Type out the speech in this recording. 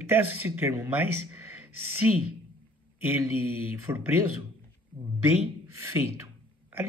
Detesto esse termo, mas se ele for preso, bem feito.